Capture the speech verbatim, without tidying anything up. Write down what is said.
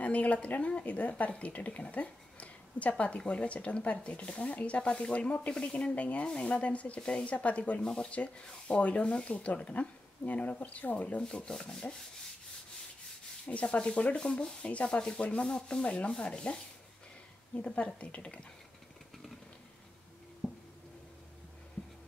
നീളത്തിലാണ് ഇത് പരത്തിയിട്ടെടുക്കണത്. ചപ്പാത്തി കോൽ വെച്ചിട്ടൊന്ന് പരത്തിയിട്ടെടുക്കണം. ഈ ചപ്പാത്തി കോലുമ്പോൾ ഒട്ടി പിടിക്കുന്നുണ്ടെങ്കിൽ നിങ്ങളതനുസരിച്ചിട്ട് ഈ ചപ്പാത്തി കോലുമ്പോൾ കുറച്ച് ഓയിലൊന്ന് തൂത്ത് കൊടുക്കണം. ഞാനിവിടെ കുറച്ച് ഓയിലൊന്ന് തൂത്ത് കൊടുക്കുന്നുണ്ട്. ഈ ചപ്പാത്തി കോൽ എടുക്കുമ്പോൾ ഈ ചപ്പാത്തി കോലുമ്പോൾ ഒട്ടും വെള്ളം പാടില്ല. ഇത് പരത്തിയിട്ടെടുക്കണം.